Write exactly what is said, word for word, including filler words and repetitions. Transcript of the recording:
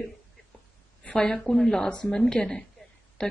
फ़याकुन लाजमन कहना है।